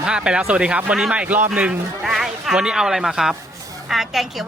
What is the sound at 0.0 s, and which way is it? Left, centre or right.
A man's voice, centre.